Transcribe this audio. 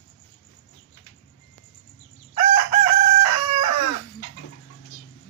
(no speech)